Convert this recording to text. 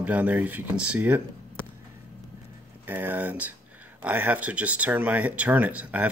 Down there if you can see it. And I have to just turn it. I have